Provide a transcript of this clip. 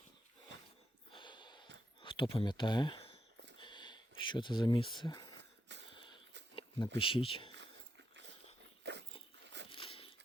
Хто пам'ятає, що це за місце? Напишіть.